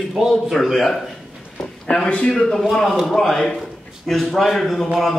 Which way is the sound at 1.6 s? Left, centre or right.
Centre.